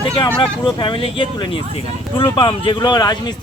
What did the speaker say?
থেকে আমরা পুরো ফ্যামিলি গিয়ে তুলে নিয়ে এসেছি এখানে। টুলু পাম্প যেগুলো রাজমিস্ত্রি।